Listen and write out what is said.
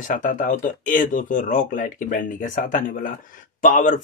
साथ आता हो। तो ये दोस्तों रॉक लाइट की ब्रांडिंग के साथ आने वाला पावर।